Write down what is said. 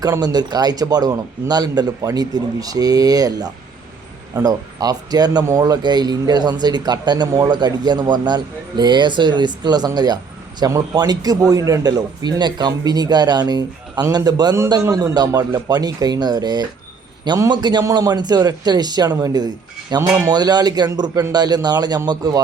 എന്നൊരു കാഴ്ചപ്പാട് വേണം. എന്നാലുണ്ടല്ലോ പണി തരും വിഷയമല്ല. കണ്ടോ, ആഫ്റ്ററിന്റെ മുകളിലൊക്കെ ഈ ലിൻഡൽ സൺസൈഡ് കട്ടന്റെ മുകളിലൊക്കെ അടിക്കുക എന്ന് പറഞ്ഞാൽ ലേശം റിസ്ക്കുള്ള സംഗതിയാണ്. പക്ഷെ നമ്മൾ പണിക്ക് പോയിട്ടുണ്ടല്ലോ, പിന്നെ കമ്പനിക്കാരാണ്, അങ്ങനത്തെ ബന്ധങ്ങളൊന്നും ഉണ്ടാകാൻ പാടില്ല. പണി കഴിയുന്നവരെ ഞമ്മക്ക് നമ്മളെ മനസ്സിൽ ഒരൊറ്റ ലക്ഷ്യമാണ് വേണ്ടത്. നമ്മളെ മുതലാളിക്ക് 2 റുപ്യ ഉണ്ടായാലും നാളെ ഞമ്മക്ക്.